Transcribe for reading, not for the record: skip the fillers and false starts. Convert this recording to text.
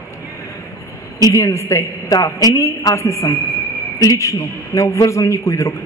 И вие не сте. Да, еми, аз не съм. Лично. Не обвързвам никой друг.